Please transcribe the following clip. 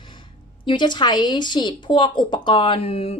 ยุ้ยจะใช้ฉีดพวกอุปกรณ์